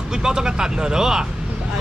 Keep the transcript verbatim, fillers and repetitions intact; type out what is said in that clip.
规包装共等了就好啊。